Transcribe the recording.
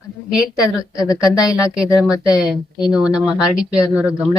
ಹೇಳ್ತಾ ಇದ್ರು, ಅದು ಕಂದಾಯ ಇಲಾಖೆ ಇದ್ರೆ ಮತ್ತೆ ಏನು ನಮ್ಮ RDPR ನವರು ಗಮನ.